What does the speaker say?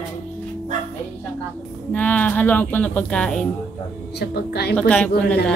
Nahaluan po ng pagkain. Sa pagkain po siguro Pagkain po na.